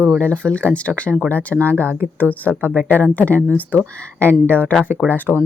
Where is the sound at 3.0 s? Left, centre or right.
Left.